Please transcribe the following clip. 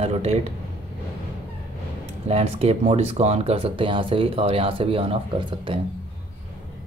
Rotate, landscape mode इसको on कर सकते हैं यहाँ से भी और यहाँ से भी ऑन ऑफ कर सकते हैं।